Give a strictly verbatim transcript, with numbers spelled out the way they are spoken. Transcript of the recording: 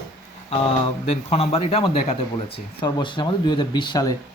দেন খ নাম্বার, এটা আমার দেখাতে বলেছে। সর্বশেষ আমাদের দুই হাজার বিশ সালে।